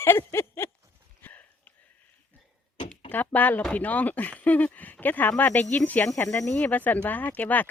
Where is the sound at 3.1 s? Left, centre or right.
Left.